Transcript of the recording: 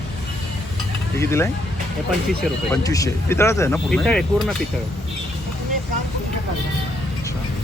हे कितीला आहे? हे 2500 रुपये. 2500. पितळाचं आहे ना पूर्ण? पितळ आहे, पूर्ण पितळ. अच्छा.